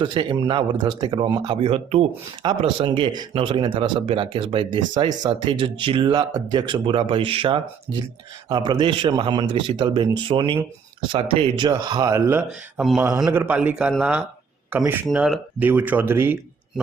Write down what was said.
છે એમના વરદ હસ્તે કરવામાં આવ્યું હતું. આ પ્રસંગે નવસારીના ધારાસભ્ય રાકેશભાઈ દેસાઈ સાથે જ જિલ્લા અધ્યક્ષ ભૂરાભાઈ શાહ, પ્રદેશ મહામંત્રી શીતલબેન સોની, સાથે જ હાલ મહાનગરપાલિકાના કમિશનર દેવ ચૌધરી.